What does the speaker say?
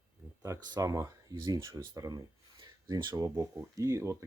Так само і з іншої сторони, з іншого боку. І от.